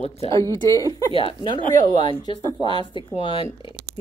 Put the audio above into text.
Oh, you do? Yeah, not a real one, just a plastic one.